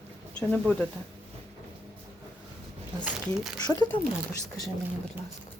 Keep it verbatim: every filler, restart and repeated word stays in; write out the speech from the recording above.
Чи не будете? Носки. Що ти там робиш, скажи мені, будь ласка.